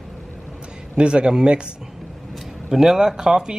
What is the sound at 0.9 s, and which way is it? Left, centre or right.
Speech, right.